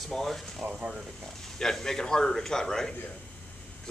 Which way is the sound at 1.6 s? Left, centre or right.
Centre.